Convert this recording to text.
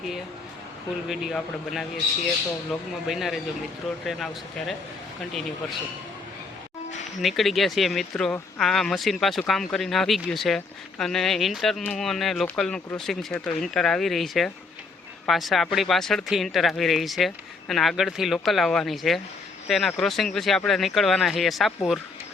Full video આપણે બનાવીએ છીએ, તો વ્લોગમાં બન્યા રહેજો મિત્રો. ટ્રેન આવશે ત્યારે કન્ટિન્યુ કરશું. નીકળી ગયા છીએ મિત્રો. આ મશીન પાછું કામ કરીને આવી ગયું છે અને ઇન્ટરનું અને લોકલનું ક્રોસિંગ છે, તો ઇન્ટર આવી રહી છે પાછા, આપણી પાછળથી ઇન્ટર આવી રહી છે અને આગળથી લોકલ આવવાની છે. તેના ક્રોસિંગ પછી આપણે નીકળવાના છીએ સાપુર.